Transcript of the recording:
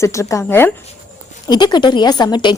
இருக்காங்க. இதுக்கிட்ட ரியா செம்ம.